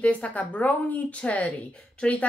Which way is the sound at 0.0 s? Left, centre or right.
Left.